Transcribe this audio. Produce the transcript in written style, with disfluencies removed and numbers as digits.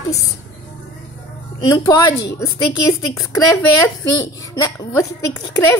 Não pode. Você tem que escrever assim, né? Você tem que escrever.